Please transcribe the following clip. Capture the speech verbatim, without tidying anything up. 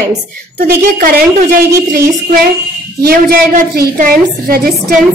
तो देखिए करंट हो जाएगी थ्री स्क्वायर, ये हो जाएगा three times resistance.